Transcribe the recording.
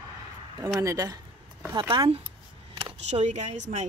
I wanted to pop on, show you guys my